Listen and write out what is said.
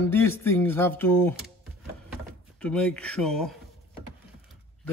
And these things have to make sure.